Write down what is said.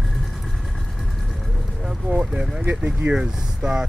I go out there and I get the gears started.